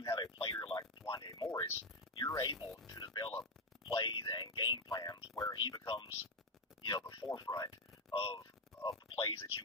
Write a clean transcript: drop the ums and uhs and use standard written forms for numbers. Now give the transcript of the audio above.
Have a player like Wanya Morris, you're able to develop plays and game plans where he becomes, the forefront of the plays that you